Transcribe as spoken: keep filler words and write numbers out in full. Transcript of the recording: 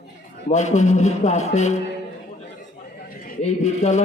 মঞ্চ উপবিষ্ট আছেন এই বিদ্যালয়।